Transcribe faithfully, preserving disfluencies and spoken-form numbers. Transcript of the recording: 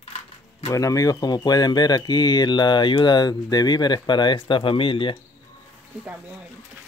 Bueno amigos, como pueden ver aquí la ayuda de víveres para esta familia. Y también.